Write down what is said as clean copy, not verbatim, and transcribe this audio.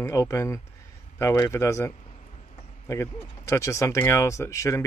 Open. That way if it doesn't, like it touches something else that shouldn't be.